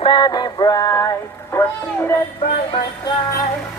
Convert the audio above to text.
Fanny Bright was seated by my side.